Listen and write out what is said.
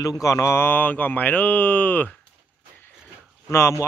Lub nkoj no nkoj maiv na. No muaj.